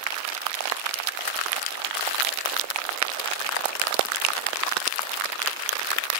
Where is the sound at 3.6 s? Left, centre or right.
Right.